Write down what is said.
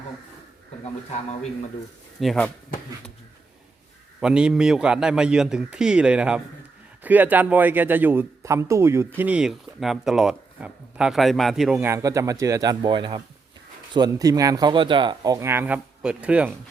คนกัมพูชามาวิ่งมาดู นี่ครับ วันนี้มีโอกาสได้มาเยือนถึงที่เลยนะครับ คืออาจารย์บอยแกจะอยู่ทำตู้อยู่ที่นี่นะครับตลอดครับ ถ้าใครมาที่โรงงานก็จะมาเจออาจารย์บอยนะครับ ส่วนทีมงานเขาก็จะออกงานครับ เปิดเครื่อง